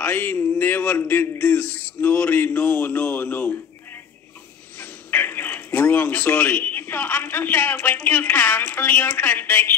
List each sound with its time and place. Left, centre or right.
0.0 s a man's voice: left